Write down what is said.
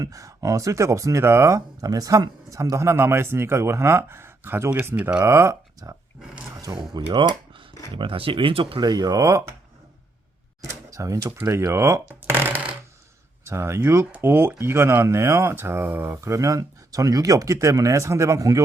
쓸데가 없습니다. 그 다음에 3, 3도 하나 남아있으니까 이걸 하나 가져오겠습니다. 자, 가져오고요. 이번에 다시 왼쪽 플레이어. 자, 왼쪽 플레이어. 자, 6, 5, 2가 나왔네요. 자, 그러면 저는 6이 없기 때문에 상대방 공격